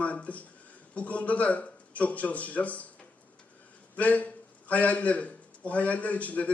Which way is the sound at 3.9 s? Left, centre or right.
Left.